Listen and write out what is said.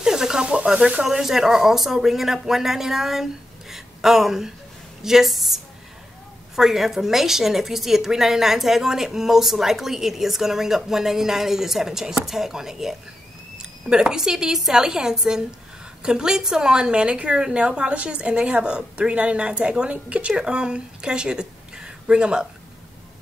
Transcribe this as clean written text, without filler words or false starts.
There's a couple other colors that are also ringing up $1.99. Just for your information, if you see a $3.99 tag on it, most likely it is going to ring up $1.99. They just haven't changed the tag on it yet. But if you see these Sally Hansen Complete Salon Manicure nail polishes and they have a $3.99 tag on it, get your cashier to ring them up.